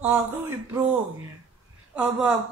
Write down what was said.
आपका भाई प्रो हो गया। अब आप।